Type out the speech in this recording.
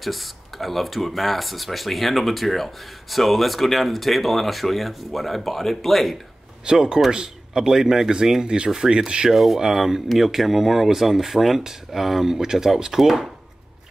I love to amass, especially handle material. So let's go down to the table and I'll show you what I bought at Blade. So of course, a Blade magazine. These were free at the show. Neil Kamimura was on the front, which I thought was cool.